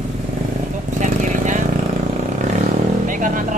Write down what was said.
Untuk sen kirinya ini karena